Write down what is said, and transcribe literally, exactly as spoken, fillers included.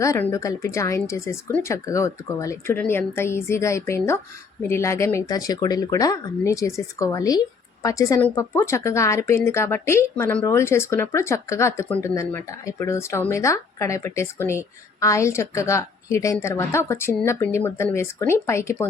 రెండు కలిపి జాయిన్ చేసేసుకుని చక్కగా ఒత్తుకోవాలి. చూడండి ఎంత ఈజీగా అయిపోయిందో. మీరు ఇలాగే మిగతా చెకోడీలు కూడా అన్నీ చేసేసుకోవాలి. పచ్చిశనగపప్పు చక్కగా ఆరిపోయింది కాబట్టి మనం రోల్ చేసుకున్నప్పుడు చక్కగా అతుక్కుంటుంది అనమాట. ఇప్పుడు స్టవ్ మీద కడాయి పెట్టేసుకుని ఆయిల్ చక్కగా హీట్ అయిన తర్వాత ఒక చిన్న పిండి ముద్దను వేసుకుని పైకి.